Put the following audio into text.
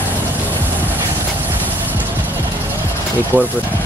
एक और।